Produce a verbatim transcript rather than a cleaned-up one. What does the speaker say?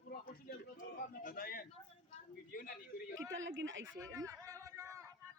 কিতা লাগিন আইছে?